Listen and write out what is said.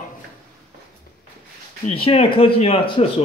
以现在科技啊，厕所。